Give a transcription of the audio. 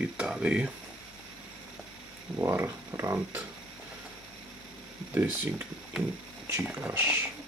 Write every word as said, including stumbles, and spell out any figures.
Italy. War Rand Design in C H.